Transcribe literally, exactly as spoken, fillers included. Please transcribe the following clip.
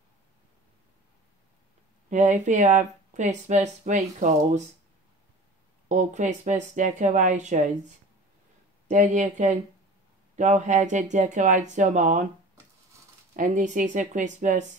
Now if you have Christmas sprinkles or Christmas decorations, then you can go ahead and decorate some on. And this is a Christmas.